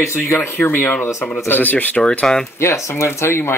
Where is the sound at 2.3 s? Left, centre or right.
Centre.